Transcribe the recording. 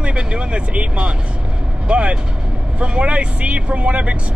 Only been doing this 8 months, but from what I see, from what I've